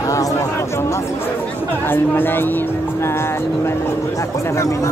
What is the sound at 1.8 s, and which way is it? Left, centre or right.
Speech, left.